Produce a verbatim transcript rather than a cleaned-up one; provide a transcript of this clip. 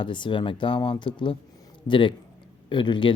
Adresi vermek daha mantıklı. Direkt ödül gelir.